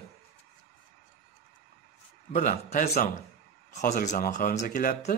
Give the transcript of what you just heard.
Birdan qaysi zamon? Hozirgi zamon xayolimizga kelyapti.